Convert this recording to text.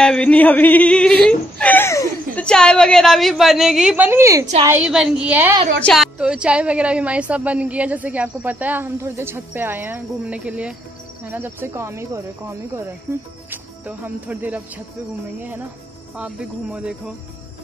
अभी नहीं अभी। तो चाय वगैरह भी बनेगी, बन गई चाय भी बन गई है, रोटी। तो चाय वगैरह भी हमारी सब बन गई है। जैसे कि आपको पता है हम थोड़ी देर छत पे आए हैं घूमने के लिए, है ना। जब से काम ही कर रहे, काम ही कर रहे, तो हम थोड़ी देर अब छत पे घूमेंगे, है ना। आप भी घूमो देखो।